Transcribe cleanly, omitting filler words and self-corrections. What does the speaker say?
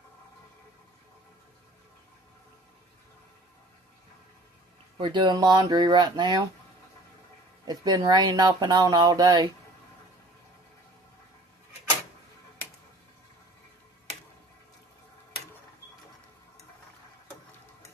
We're doing laundry right now. It's been raining off and on all day.